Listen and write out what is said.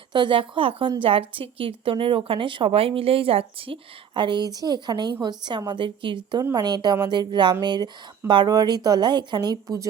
তো দেখো এখন যাচ্ছি কীর্তনের ওখানে, সবাই মিলেই যাচ্ছি। আর এই যে এখানেই হচ্ছে আমাদের কীর্তন, মানে এটা আমাদের গ্রামের বারোয়ারি তলা, এখানেই পুজো।